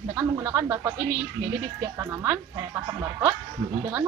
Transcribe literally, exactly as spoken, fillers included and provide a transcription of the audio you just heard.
Dengan menggunakan barcode ini. Jadi di setiap tanaman saya pasang barcode Mm-hmm. dengan.